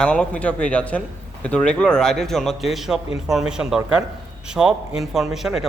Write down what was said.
Analogue metre পেয়ে যাচ্ছেন, কিন্তু রেগুলার রাইডের জন্য যেসব ইনফরমেশন দরকার সব ইনফরমেশন এটা।